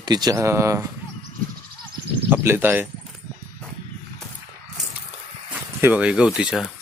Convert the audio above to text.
तिच्या आपल्या इथं आहे. हे बघा, ही गवती चहा.